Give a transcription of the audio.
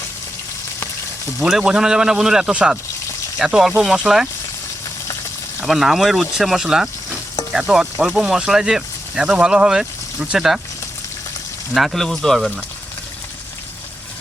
বলে বোঝানো যাবে না বন্ধুরা, এত স্বাদ, এত অল্প মশলায়। আবার নাম এর উচ্ছে মশলা, এত অল্প মশলায় যে এত ভালো হবে উচ্ছেটা, না খেলে বুঝতে পারবেন না।